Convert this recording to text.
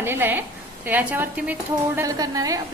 झालेलं आहे. तर याच्यावरती मी थोडं करणार आहे.